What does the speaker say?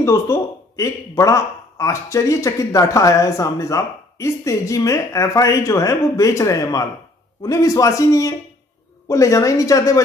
दोस्तों, एक बड़ा आश्चर्यचकित डाटा आया है सामने साहब। इस तेजी में FII जो है वो बेच रहे हैं माल, उन्हें विश्वास ही नहीं है, वो ले जाना ही नहीं चाहते।